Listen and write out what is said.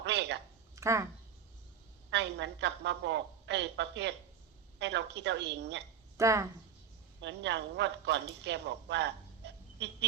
เลขอ่ะ ค่ะ ให้เหมือนกับมาบอกไอ้ประเภท ให้เราคิดเอาเองเนี่ย จ้า เหมือนอย่างงวดก่อนที่แกบอกว่า ที่จ